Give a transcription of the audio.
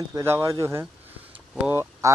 पैदावार जो है वो।